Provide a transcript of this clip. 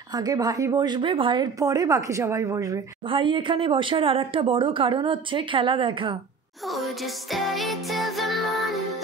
আগে ভাই বসবে, ভাইয়ের পরে বাকি সবাই বসবে। ভাই এখানে বসার আর একটা বড় কারণ হচ্ছে খেলা দেখা। Would you stay till the morning?